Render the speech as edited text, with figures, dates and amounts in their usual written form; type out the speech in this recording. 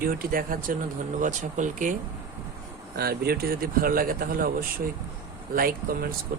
ভিডিওটি দেখার জন্য ধন্যবাদ সকলকে। আর ভিডিওটি যদি ভালো লাগে তাহলে অবশ্যই লাইক, কমেন্টস।